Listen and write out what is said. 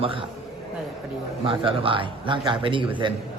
มาขาด น่าจะพอดีครับ มาสบาย ร่างกายไปนี่กี่เปอร์เซ็นต์